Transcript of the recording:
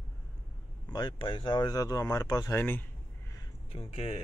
भाई पैसा वैसा तो हमारे पास है नहीं, क्योंकि।